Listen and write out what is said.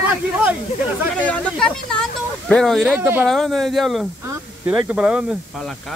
Aquí voy. Pero yo ando caminando. Pero directo para dónde, diablo. ¿Ah? ¿Directo para dónde? Para la casa.